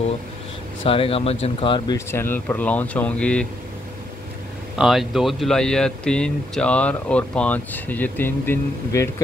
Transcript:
Saregama Jhankar beat channel पर launch होंगी। आज 2 जुलाई है, 3, 4 और 5 ये 3 दिन वेट।